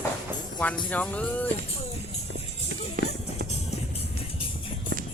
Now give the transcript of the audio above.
ควันพี่น้องเอ้ย